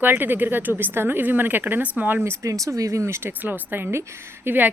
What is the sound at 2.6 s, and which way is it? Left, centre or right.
Speech, right.